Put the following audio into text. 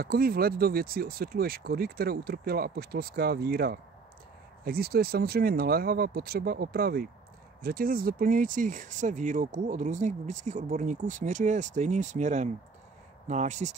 Takový vhled do věci osvětluje škody, které utrpěla apoštolská víra. Existuje samozřejmě naléhavá potřeba opravy. Řetězec doplňujících se výroků od různých biblických odborníků směřuje stejným směrem. Náš systém.